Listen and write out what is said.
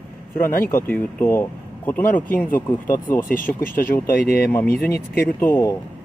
それは何かというと、異なる金属2つを接触した状態で、水につけると、